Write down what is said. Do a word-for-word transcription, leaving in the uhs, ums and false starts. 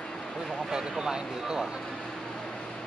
Uy, mukhang pwede kumain dito ah.